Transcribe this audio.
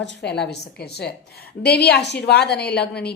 જ ફેલાવી શકે છે. દેવી આશીર્વાદ અને લગ્નની.